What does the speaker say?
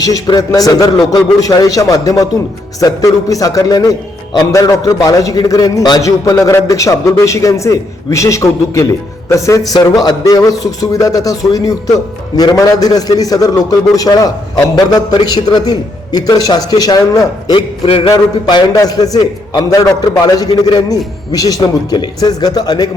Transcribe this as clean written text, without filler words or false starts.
विशेष प्रयत्नांनी सदर लोकल बोर्ड शाळेच्या माध्यमातून सत्यरूपी साकारल्याने आमदार डॉक्टर बालाजी किणीकर यांनी माजी उपनगराध्यक्ष अब्दुल शेख यांचे विशेष कौतुक केले. तसेच सर्व अद्ययावत सुखसुविधा तथा सोयीनियुक्त निर्माणाधीन असलेली सदर लोकल बोर्ड शाळा अंबरनाथ परिक्षेत्रातील इतर शासकीय शाळांना एक प्रेरणारूपी पायंडा असल्याचे आमदार डॉक्टर बालाजी किणीकर यांनी विशेष नमूद केले. तसेच गत अनेक